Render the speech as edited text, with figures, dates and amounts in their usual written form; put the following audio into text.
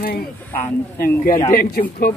Pancing gandeng cukup.